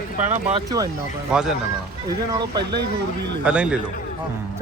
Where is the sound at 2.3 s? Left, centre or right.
Centre.